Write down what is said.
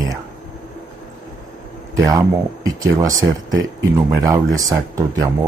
Te amo y quiero hacerte innumerables actos de amor.